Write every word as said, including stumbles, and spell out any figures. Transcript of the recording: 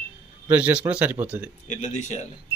Press చేసుకుంటే సరిపోతుంది. ఎట్లా తీసేయాలి?